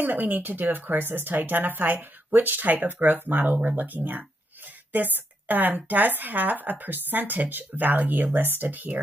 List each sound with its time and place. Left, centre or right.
0.0 s a woman's voice: right